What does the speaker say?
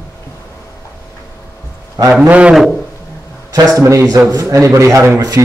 I have no testimonies of anybody having refused.